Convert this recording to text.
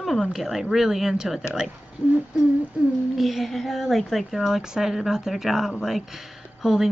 Some of them get like really into it. They're like, yeah, like they're all excited about their job, like holding.